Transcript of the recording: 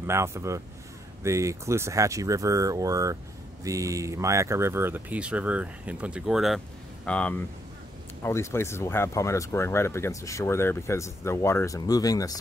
Mouth of the Caloosahatchee River or the Myakka River or the Peace River in Punta Gorda. All these places will have palmettos growing right up against the shore there because the water isn't moving. The